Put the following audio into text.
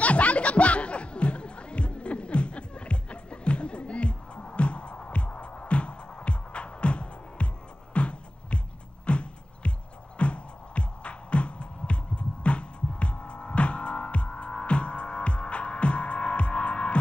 Sali ka pa!